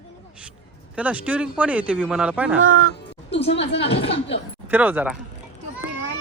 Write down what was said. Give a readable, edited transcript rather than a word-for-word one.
त्याला स्टिअरिंग पण येते विमानाला, पाय ना. तुझं माझं नातं संपलं. फिरव जरा.